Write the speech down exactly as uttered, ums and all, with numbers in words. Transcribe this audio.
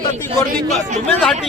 ती गर्दी तुमीच हाटी.